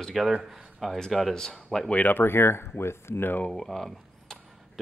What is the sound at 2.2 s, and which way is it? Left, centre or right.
Speech, left.